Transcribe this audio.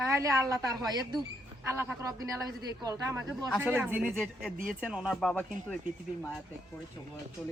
তাহলে আল্লাহ তার হয় দুঃখ, আল্লাহ পাক রব্বিন আলামিন যদি এই কলটা আমাকে বসায়। আসলে যিনি যে দিয়েছেন ওনার বাবা কিন্তু এই পৃথিবীর মায়া ত্যাগ করে চলে।